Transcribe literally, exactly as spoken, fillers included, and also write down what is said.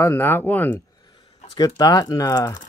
On that one. Let's get that in a